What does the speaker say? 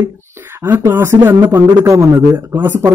ആ ക്ലാസ്സിൽ അന്ന് പങ്കെടുക്കാൻ വന്നത് ക്ലാസ്.